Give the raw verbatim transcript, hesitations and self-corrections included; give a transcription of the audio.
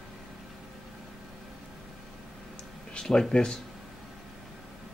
Just like this.